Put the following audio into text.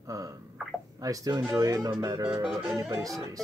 I still enjoy it no matter what anybody says.